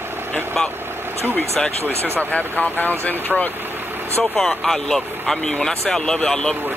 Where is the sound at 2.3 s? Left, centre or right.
Left.